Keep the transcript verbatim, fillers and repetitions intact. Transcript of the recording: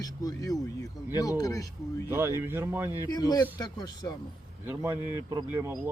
Кришку і уїхав. Дно Ні, ну, кришку і уїхав. Да, і в Германії плюс. І Мед також само. В Германії проблема.